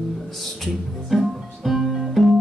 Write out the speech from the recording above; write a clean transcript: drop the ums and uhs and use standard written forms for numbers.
Street.